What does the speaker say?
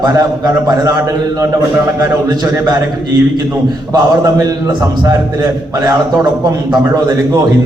കാരണം പല നാടുകളിൽ നിന്നുകൊണ്ട് പട്ടാളക്കാരെ ഒന്നിച്ചൊരേ ബാരക്കിൽ ജീവിക്കുന്നു. അപ്പൊ അവർ തമ്മിലുള്ള സംസാരത്തിൽ മലയാളത്തോടൊപ്പം തമിഴോ തെലുങ്കോ.